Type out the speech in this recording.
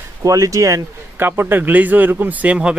Quality and কাপড়টার গ্লেজও এরকম same হবে।